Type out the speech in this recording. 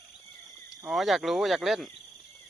อ๋อ อยากรู้ อยากเล่น